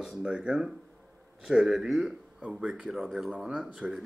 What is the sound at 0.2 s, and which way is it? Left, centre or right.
Speech, right.